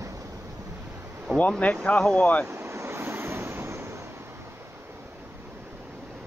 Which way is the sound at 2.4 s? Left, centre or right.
Right.